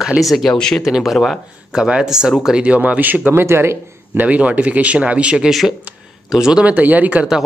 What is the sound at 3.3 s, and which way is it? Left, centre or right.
Speech, right.